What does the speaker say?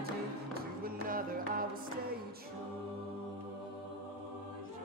To another I will stay true.